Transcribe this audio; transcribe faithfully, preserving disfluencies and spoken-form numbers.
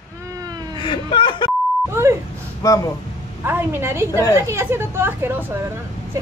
Mm. Uy. Vamos. Ay, mi nariz, de verdad que ya siento todo asqueroso, de verdad.